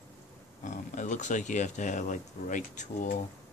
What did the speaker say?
It looks like you have to have like the right tool.